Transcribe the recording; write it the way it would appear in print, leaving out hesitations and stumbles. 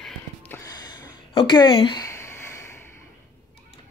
Okay.